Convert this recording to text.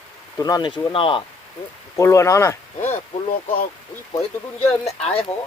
Tus no nws tsis ua noj los? Puas luag no na? Puas luag ko ib pom ib tug dub nciab me aiv hauv.